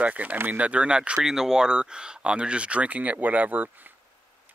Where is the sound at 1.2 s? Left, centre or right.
Centre; by 3.7 s right.